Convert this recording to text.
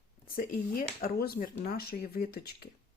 Це і є розмір нашої виточки.